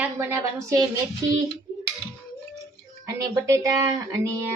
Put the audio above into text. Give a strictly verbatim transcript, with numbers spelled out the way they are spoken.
શાક બનાવવાનું છે મેથી અને બટેટા અને.